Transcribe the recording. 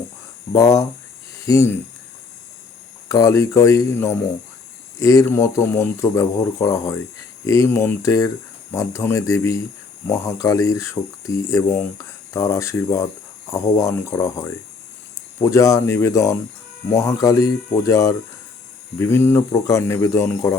বা হিং কালিকাই নম এর মতো মন্ত্র ব্যবহার করা হয়। এই মন্ত্রের মাধ্যমে দেবী মহাকালীর শক্তি এবং তার আশীর্বাদ আহ্বান করা হয়। পূজা নিবেদন। মহাকালী পূজার বিভিন্ন প্রকার নিবেদন করা।